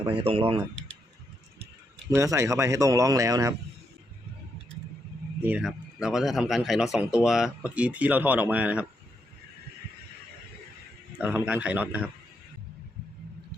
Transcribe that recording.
ไปให้ตรงร่องครับ เมื่อใส่เข้าไปให้ตรงร่องแล้วนะครับ นี่นะครับ เราก็จะทำการไขน็อตสองตัวเมื่อกี้ที่เราถอดออกมานะครับ เราทำการไขน็อตนะครับ